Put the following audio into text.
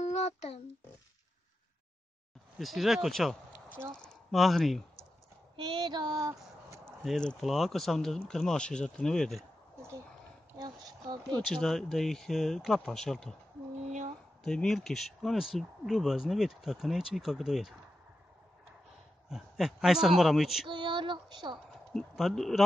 Jesi rekao čao? Ja. Mahni ju. Hedo. Edo, polako, samo da kad mašeš da te ne ujede. Hoćeš da ih klapaš, jel to? Ja. Da ih milkiš. One su ljubazne, vidi kako neće nikako da ujede. E, aj sad moramo ići. Pa.